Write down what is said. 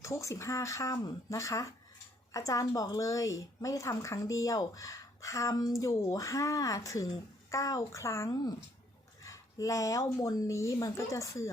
ทุก 15 ค่ำนะคะ อาจารย์บอกเลยไม่ได้ทำครั้งเดียว ทำอยู่5 ถึง 9 ครั้ง แล้วมนต์นี้มันก็จะเสื่อม